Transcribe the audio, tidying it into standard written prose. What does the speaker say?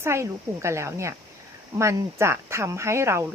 ไส้รู้พุงกันแล้วเนี่ย มันจะทำให้เรา